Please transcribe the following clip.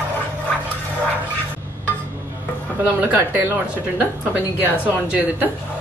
അപ്പോൾ നമ്മൾ കട്ടയെല്ലാം ഉടച്ചിട്ടുണ്ട്. അപ്പോൾ ഇനി ഗ്യാസ് ഓൺ ചെയ്തിട്ട്